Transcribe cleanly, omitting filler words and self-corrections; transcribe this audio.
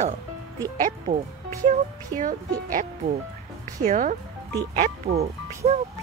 The apple, peel, peel the apple, peel the apple, peel.